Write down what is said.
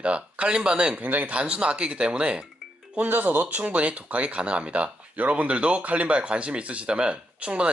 칼림바는 굉장히 단순한 악기이기 때문에 혼자서도 충분히 독학이 가능합니다. 여러분들도 칼림바에 관심이 있으시다면 충분한